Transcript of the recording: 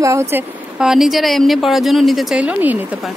বা হচ্ছে নিজেরা এমনি পরার জন্য নিতে চাইলেও নিয়ে নিতে পারেন।